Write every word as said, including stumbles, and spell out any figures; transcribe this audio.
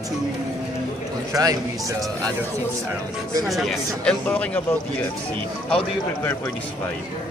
To try with uh, other teams around us. Yes. And talking about U F C, how do you prepare for this fight?